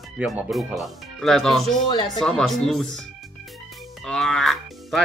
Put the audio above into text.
Mi bom bruhala? Glej to, Fižole, taki sama sluz. Ta.